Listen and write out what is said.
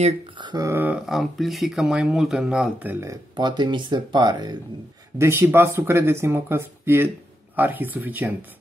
Că amplifică mai mult în altele, poate mi se pare. Deși basul, credeți-mă că e arhi suficient.